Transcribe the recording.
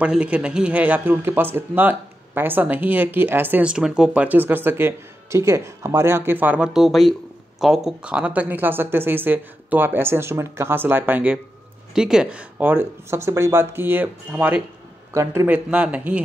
पढ़े लिखे नहीं है या फिर उनके पास इतना पैसा नहीं है कि ऐसे इंस्ट्रूमेंट को परचेज़ कर सके, ठीक है। हमारे यहाँ के फार्मर तो भाई काऊ को खाना तक नहीं खिला सकते सही से, तो आप ऐसे इंस्ट्रूमेंट कहाँ से ला पाएंगे, ठीक है। और सबसे बड़ी बात कि ये हमारे कंट्री में इतना नहीं।